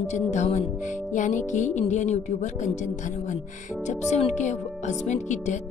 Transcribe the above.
कंचन धवन यानी कि Indian YouTuber कंचन धवन, जब से उनके हस्बैंड की डेथ।